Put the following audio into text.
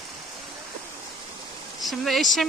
Şimdi eşim